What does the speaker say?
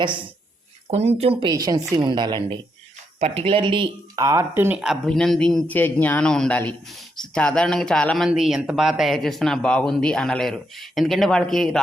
Yes, కొంచెం పేషెన్సీ ఉండాలండి. Particularly ఆర్ట్ని అభినందించే జ్ఞానం ఉండాలి. సాధారణంగా చాలామంది ఎంత బాగా తయారు చేసినా బాగుంది అనలేరు. ఎందుకంటే వాళ్ళకి.